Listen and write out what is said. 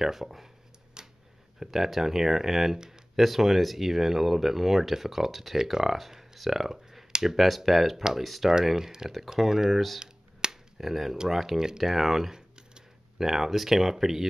Careful. Put that down here, and this one is even a little bit more difficult to take off. So your best bet is probably starting at the corners and then rocking it down. Now this came off pretty